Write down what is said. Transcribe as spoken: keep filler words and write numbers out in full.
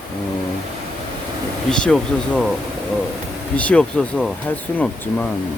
어, 빛이 없어서 어, 빛이 없어서 할 수는 없지만.